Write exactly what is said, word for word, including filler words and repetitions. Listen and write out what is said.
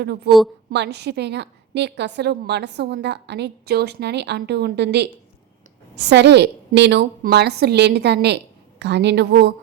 నువ్వు మనిషివేనా? నీకసలు మనసు ఉందా అని జ్యోత్స్నని అంటూ ఉంటుంది. సరే, నేను మనసు లేనిదాన్నే, కానీ నువ్వు.